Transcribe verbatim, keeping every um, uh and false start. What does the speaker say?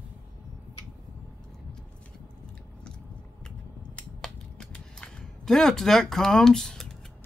Then after that comes